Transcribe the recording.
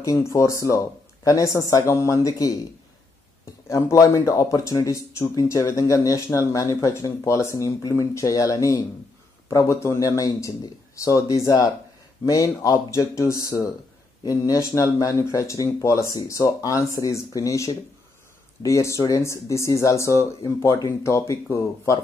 Working ఫోర్స్లో కనీసం సగం మందికి ఎంప్లాయ్మెంట్ ఆపర్చునిటీస్ చూపించే విధంగా నేషనల్ మ్యానుఫ్యాక్చరింగ్ పాలసీని ఇంప్లిమెంట్ చేయాలని ప్రభుత్వం నిర్ణయించింది. So these are main objectives in national manufacturing policy. So answer is finished. Dear students, this is also important topic for.